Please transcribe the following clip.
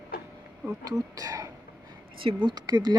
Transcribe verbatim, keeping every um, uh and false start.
Отут ці будки для.